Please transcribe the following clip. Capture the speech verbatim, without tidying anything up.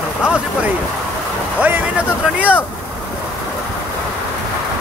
Vamos a ir por ellos. Oye, viene otro nido.